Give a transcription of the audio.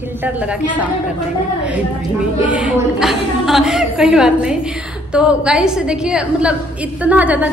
Filter लगा के साफ कर देंगे। कोई बात नहीं। तो गाइस देखिए, मतलब इतना ज़्यादा।